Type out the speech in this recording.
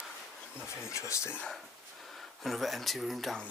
Nothing interesting. Another empty room down.